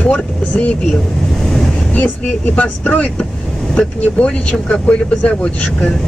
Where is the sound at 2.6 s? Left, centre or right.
Left.